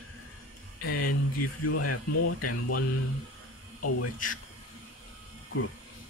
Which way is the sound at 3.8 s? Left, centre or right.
Left.